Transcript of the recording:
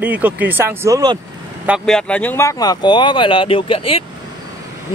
Đi cực kỳ sang sướng luôn. Đặc biệt là những bác mà có gọi là điều kiện ít.